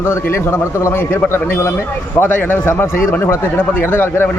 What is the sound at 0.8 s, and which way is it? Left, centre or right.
Speech, left.